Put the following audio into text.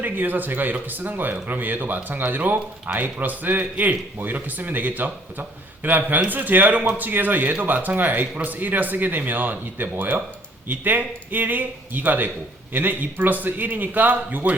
드리기 위해서 제가 이렇게 쓰는 거예요. 그러면 얘도 마찬가지로 i 플러스 1 뭐 이렇게 쓰면 되겠죠. 그죠? 그 다음 변수 재활용 법칙에서 얘도 마찬가지 i 플러스 1이라 쓰게 되면 이때 뭐예요? 이때 1이 2가 되고 얘는 2 플러스 1이니까 요걸.